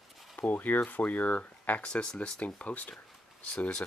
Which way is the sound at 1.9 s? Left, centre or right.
Left.